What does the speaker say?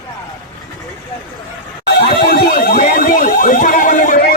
అర్పించి జయంతి ఉత్సవాలను.